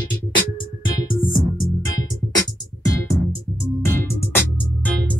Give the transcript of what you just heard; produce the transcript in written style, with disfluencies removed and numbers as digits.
(no speech)